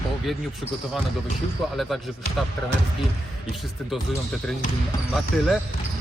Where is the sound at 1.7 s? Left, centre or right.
Centre.